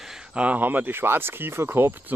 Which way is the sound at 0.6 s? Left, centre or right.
Right.